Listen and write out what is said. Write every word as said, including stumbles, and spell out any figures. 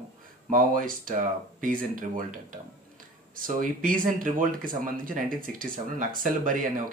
Maoist peasant revolt అంటాము. So ఈ peasant రివోల్ట్కి సంబంధించి నైన్టీన్ సిక్స్టీ సెవెన్లో నక్సల్ బరి అనే ఒక